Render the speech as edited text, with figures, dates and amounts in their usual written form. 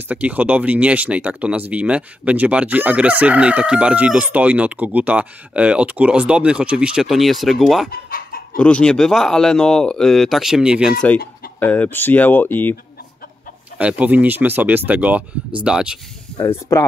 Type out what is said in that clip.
Z takiej hodowli nieśnej, tak to nazwijmy, będzie bardziej agresywny i taki bardziej dostojny od koguta, od kur ozdobnych. Oczywiście to nie jest reguła, różnie bywa, ale no tak się mniej więcej przyjęło i powinniśmy sobie z tego zdać sprawę.